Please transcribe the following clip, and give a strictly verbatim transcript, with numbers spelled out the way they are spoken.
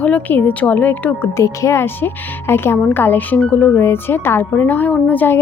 হলো কি যে চলো একটু দেখে আসি কেমন কালেকশনগুলো রয়েছে, তারপরে না হয় অন্য জায়গায়।